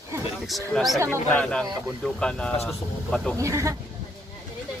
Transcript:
Nasa gitna ng kabundukan na bato.